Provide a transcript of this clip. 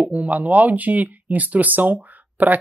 Um manual de instrução para